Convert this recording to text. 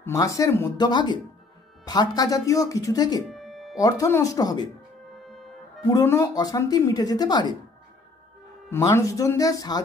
মাসের মধ্যভাগে ফাটকা জাতীয় কিছু থেকে অর্থ নষ্ট হবে। পুরনো অশান্তি মিটে যেতে পারে। মানুষজনদের সাহায্য।